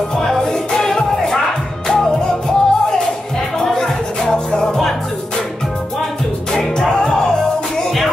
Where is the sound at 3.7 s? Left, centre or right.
Centre.